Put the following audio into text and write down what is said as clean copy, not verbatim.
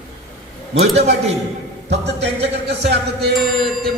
मोहिते पाटील. फक्त त्यांच्याकडे कसं आहे आता ते ते.